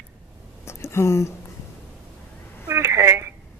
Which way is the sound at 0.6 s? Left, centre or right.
Left.